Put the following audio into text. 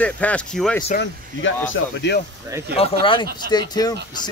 It past QA, son. You got yourself a deal. Thank you. Uncle Ronnie, stay tuned.